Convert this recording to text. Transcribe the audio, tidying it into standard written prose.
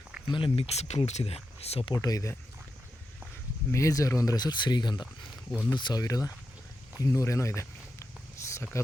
ಆಮೇಲೆ mix fruits ಇದೆ, ಸಪೋಟೊ ಇದೆ. ಮೇಜರು ಅಂದರೆ ಸರ್ ಶ್ರೀಗಂಧ 1200 ಏನೋ ಇದೆ. ಸಖತ್.